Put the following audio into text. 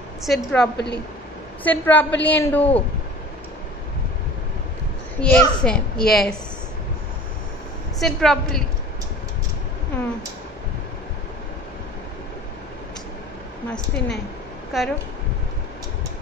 Sit properly. Sit properly and do. Yes, yes. Sit properly. मस्ती नहीं करो।